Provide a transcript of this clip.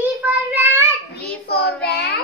V for van. V for van.